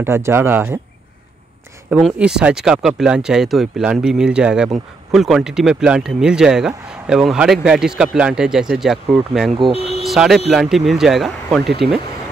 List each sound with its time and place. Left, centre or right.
0.0 s speech: centre
1.9 s speech: centre
9.8 s a sound: left
10.0 s speech: centre